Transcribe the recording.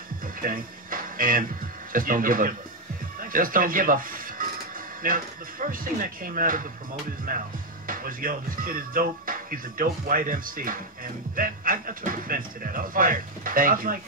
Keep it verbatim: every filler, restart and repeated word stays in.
Okay? And just don't give a. Just don't give a f. Now, the first thing that came out of the promoter's mouth was, yo, this kid is dope. He's a dope white M C. And that, I, I took offense to that. I was like, I was Thank you. like,